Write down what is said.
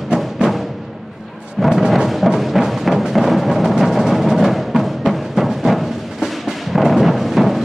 (no speech)